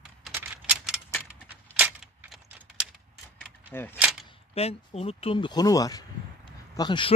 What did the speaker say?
Evet. Ben unuttuğum bir konu var. Bakın.